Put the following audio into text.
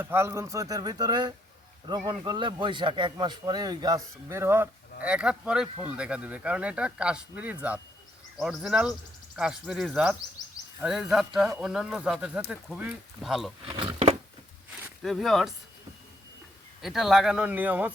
ফাল্গুন চৈতের ভিতরে রোপণ করলে বৈশাখ এক মাস পরে ওই গাছ বের হওয়ার এক হাত পরেই ফুল দেখা দেবে, কারণ এটা কাশ্মীরি জাত, অরিজিনাল কাশ্মীরি জাত। আর এই জাতটা অন্যান্য জাতের সাথে খুবই ভালো। তো ভিউয়ার্স, এটা লাগানোর নিয়ম হচ্ছে।